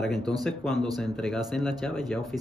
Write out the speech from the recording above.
Para que entonces cuando se entregasen las llaves ya oficialmente.